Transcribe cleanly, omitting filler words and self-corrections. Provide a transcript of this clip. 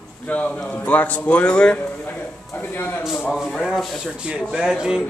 The black spoiler all around, SRT8 badging.